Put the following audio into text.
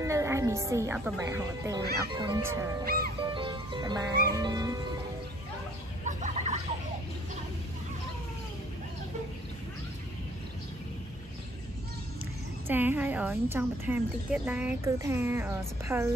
នៅ IBC អត់ពិបាករកទេអរគុណច្រើន bye bye។ ចាហើយខ្ញុំចង់បន្ថែមបន្តិចទៀតដែរគឺថាសភៅ។